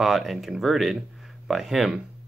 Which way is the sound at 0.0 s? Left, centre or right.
Centre.